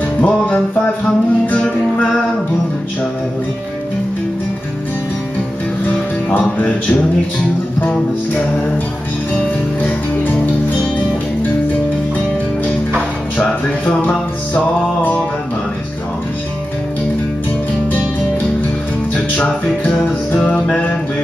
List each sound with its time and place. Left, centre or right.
0.2 s music: centre
6.4 s music: centre
9.8 s music: left
13.4 s music: left
19.3 s music: left